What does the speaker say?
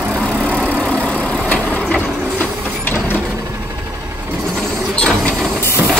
(no speech)